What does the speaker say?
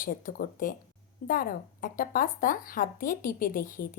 সেদ্ধ করতে। দাঁড়াও, একটা পাস্তা হাত দিয়ে টিপে দেখিয়ে দিই।